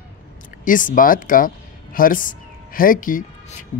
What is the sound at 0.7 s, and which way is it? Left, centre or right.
Speech, left.